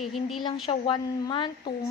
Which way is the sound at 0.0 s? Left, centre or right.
Centre.